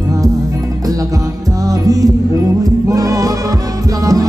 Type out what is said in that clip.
ละการดาพี่โอ้ยพอ ละ